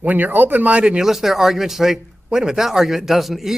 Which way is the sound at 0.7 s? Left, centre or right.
Centre.